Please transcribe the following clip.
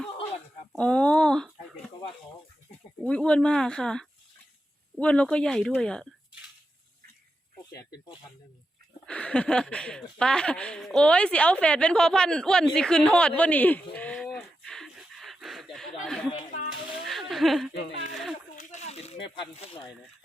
อ้วนครับ อ๋อ ใครเห็นก็ว่าท้อง อุ้ยอ้วนมากค่ะ อ้วนแล้วก็ใหญ่ด้วยอ่ะ พ่อแฝดเป็นพ่อพันธุ์ได้ไหม ป้าโอ้ยสิเอาแฝดเป็นพอพันธุ์อ้วนสิขึ้นฮอดบ่นี่ จะพี่ดาวมาเป็นแม่พันธุ์สักหน่อยนะ